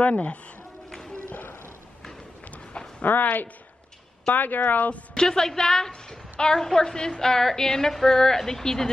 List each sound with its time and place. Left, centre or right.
0.0 s speech: left
1.3 s a sound: left
3.0 s a woman's voice: left
5.1 s a woman's voice: centre